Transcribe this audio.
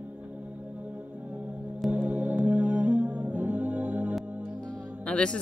Now this is